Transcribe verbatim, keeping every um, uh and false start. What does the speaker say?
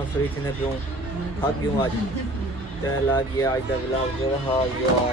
Free थींदे पियूं, थक गयूं अज। ते लग गया अज दा व्लॉग जो हा।